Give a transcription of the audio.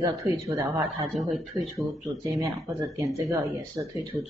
个退出的话，它就会退出主界面，或者点这个也是退出。